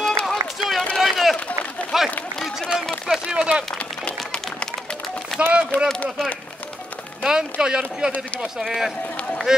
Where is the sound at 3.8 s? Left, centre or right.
Centre.